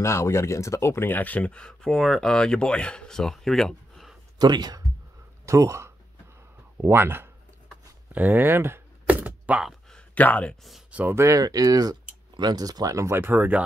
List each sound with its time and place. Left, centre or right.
0.0 s speech: left; by 4.2 s centre
4.4 s speech: right
5.4 s speech: right
8.1 s a sound: right
9.7 s a sound: centre
10.1 s speech: centre
10.9 s speech: centre
11.1 s speech: right
11.4 s speech: right
13.1 s speech: right